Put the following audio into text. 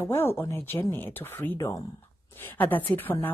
Well on her journey to freedom. That's it for now.